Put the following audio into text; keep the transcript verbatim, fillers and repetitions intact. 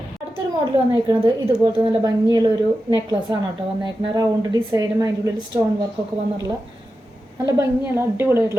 അടുത്തൊരു മോഡൽ വന്നേക്കുന്നത് ഇതുപോലത്തെ നല്ല ഭംഗിയുള്ള ഒരു നെക്ലസ് ആണ് കേട്ടോ വന്നേക്കുന്നത്. റൗണ്ട് ഡിസൈനും അതിന്റെ ഉള്ളിൽ സ്റ്റോൺ വർക്കൊക്കെ വന്നിട്ടുള്ള നല്ല ഭംഗിയുള്ള അടിപൊളിയായിട്ടുള്ള.